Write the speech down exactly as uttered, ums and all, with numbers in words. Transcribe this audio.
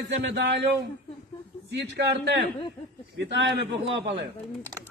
Медалю Січка Артем. Вітаємо, похлопали.